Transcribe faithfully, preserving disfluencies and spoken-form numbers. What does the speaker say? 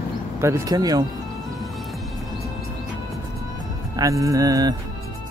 قبل كم يوم عن.